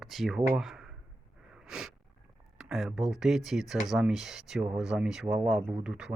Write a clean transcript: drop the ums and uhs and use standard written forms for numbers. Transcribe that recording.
Цього болти ці, це замість цього, замість вала будуть.